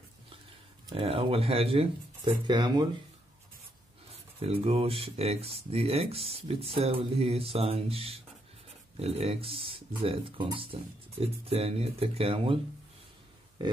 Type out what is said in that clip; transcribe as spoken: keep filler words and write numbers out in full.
أول حاجة تكامل ال cosh x dx بتساوي اللي هي sinh ال x زائد constant. الثانية تكامل.